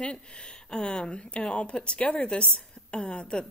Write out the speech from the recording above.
And I'll put together this the